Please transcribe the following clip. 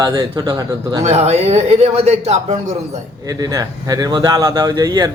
বাজে ছোটখাটো দোকানে। হ্যাঁ, এটার মধ্যে একটু আপ ডাউন করুন যায়। এটি না, এটির মধ্যে আলাদা ওই যে ইয়ের।